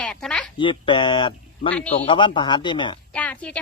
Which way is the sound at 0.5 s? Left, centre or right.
Centre.